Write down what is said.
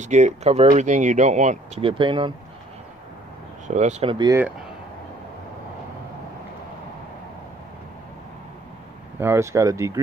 Cover everything you don't want to get paint on. So that's gonna be it. Now it's got to degrease.